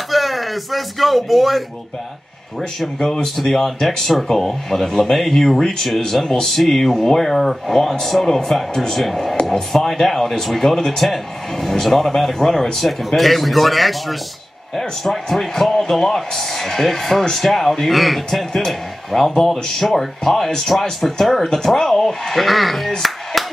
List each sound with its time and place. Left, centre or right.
0.1 s speech: centre
3.0 s speech: left
3.4 s speech: centre
22.3 s speech: centre